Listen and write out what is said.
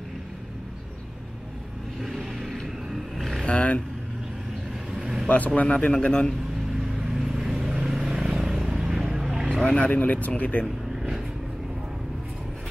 Yan. Pasok lang natin ng ganon. Saka natin ulit sungkitin.